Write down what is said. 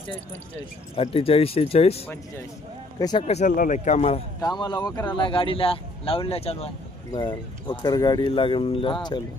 45. 48 46. 45. कशाला लावलाय कामाला? कामाला, वकराला, गाडीला लावून चालू आहे. बर, वकर गाडी लागून चालू.